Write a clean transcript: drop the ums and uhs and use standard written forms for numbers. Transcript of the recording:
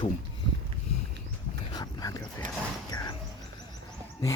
ทุม นะครับร้านกาแฟสวัสดิการ